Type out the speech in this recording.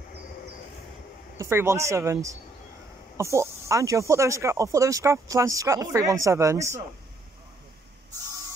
The 317s. I thought, Andrew, I thought they were plans to scrap the 317s.